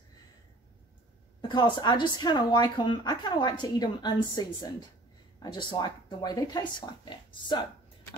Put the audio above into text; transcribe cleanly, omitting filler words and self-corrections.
because I just kind of like them. I kind of like to eat them unseasoned. I just like the way they taste like that. So